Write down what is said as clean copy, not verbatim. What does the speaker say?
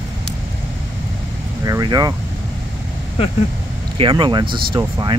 There we go. Camera lens is still fine.